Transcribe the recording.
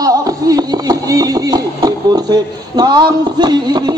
Si puthe nang si.